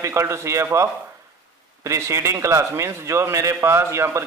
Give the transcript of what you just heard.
Equal to CF of preceding class, means जो मेरे पास यहाँ पर।